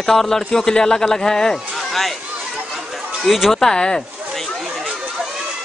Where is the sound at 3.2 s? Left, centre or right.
Centre.